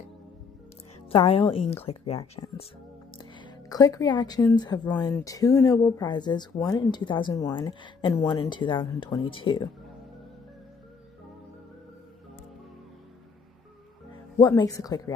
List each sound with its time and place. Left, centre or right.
1.1 s a woman's voice: centre
14.4 s speech: centre